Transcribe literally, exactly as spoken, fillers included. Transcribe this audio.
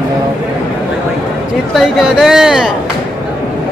जीतता ही कह दे।